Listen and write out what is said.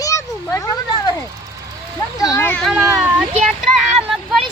Tractor આ મગફળી.